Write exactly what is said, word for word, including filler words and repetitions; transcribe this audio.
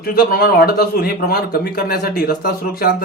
मृत्यूचं प्रमाण वाढत असून हे प्रमाण कमी करण्यासाठी रस्ता सुरक्षा.